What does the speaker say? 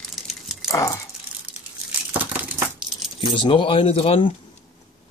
Ah. Hier ist noch eine dran.